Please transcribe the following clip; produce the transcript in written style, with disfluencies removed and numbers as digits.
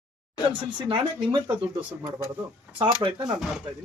ಸಲ್ಲಿಸಿ ನಾನೇ ನಿಮ್ಮಂತ ದುಡ್ಡು ವಸೂಲು ಮಾಡಬಾರ್ದು. ಸೊ ಆ ಪ್ರಯತ್ನ ನಾನು ಮಾಡ್ತಾ ಇದ್ದೀನಿ.